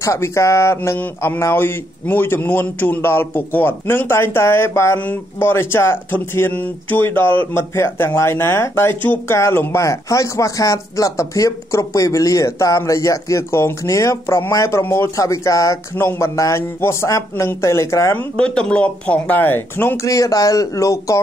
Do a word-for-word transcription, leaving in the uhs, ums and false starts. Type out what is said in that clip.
ថវិកានិងអំណោយមួយចំនួនជូនដល់ពួកគាត់ និងតែងតែបានបរិច្ចាគធនធានជួយដល់មិត្តភ័ក្តិទាំងឡាយណាដែលជួបការលំបាកហើយខ្វះខាតលទ្ធភាពគ្រប់ពេលវេលា តាមរយៈគៀកងគ្នាប្រម៉ែប្រមូលថវិកាក្នុងបណ្ដាញ WhatsApp និង Telegram ដោយទម្លាប់ផងដែរ។ ក្នុងគ្រាដែលលោកក